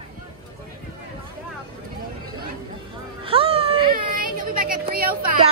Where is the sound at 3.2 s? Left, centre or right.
Centre.